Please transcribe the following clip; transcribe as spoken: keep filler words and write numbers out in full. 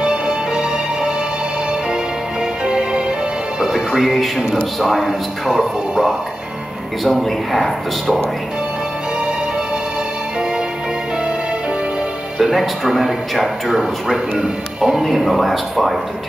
But the creation of Zion's colorful rock is only half the story. The next dramatic chapter was written only in the last five to